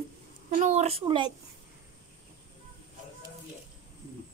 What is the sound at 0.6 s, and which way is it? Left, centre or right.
Speech, right.